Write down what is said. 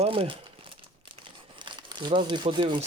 Вами зразу і подивимося.